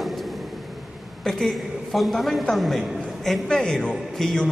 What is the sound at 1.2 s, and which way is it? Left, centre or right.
A woman's voice, centre.